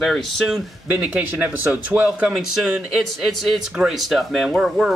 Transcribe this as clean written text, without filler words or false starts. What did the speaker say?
Very soon. Vindication episode 12 coming soon. It's great stuff, man. We're